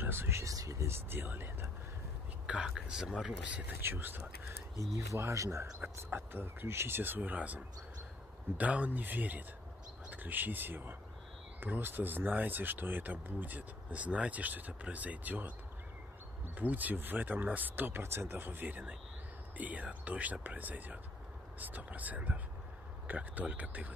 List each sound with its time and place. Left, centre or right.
0.0 s vehicle: right
0.6 s a sound: right
2.4 s whispering: centre
3.4 s speech: centre
4.7 s speech: right
5.8 s speech: right
16.5 s speech: right